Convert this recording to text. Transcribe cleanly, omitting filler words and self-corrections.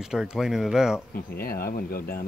You started cleaning it out. Yeah, I wouldn't go down.